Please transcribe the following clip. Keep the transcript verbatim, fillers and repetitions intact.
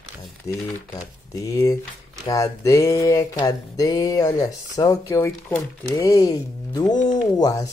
Cadê, cadê? Cadê, cadê? Olha só que eu encontrei duas.